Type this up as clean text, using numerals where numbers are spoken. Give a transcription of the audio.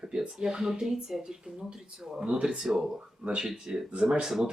Капець. Як нутріція, тільки нутриціолог. Нутриціолог. Значить, займаєшся.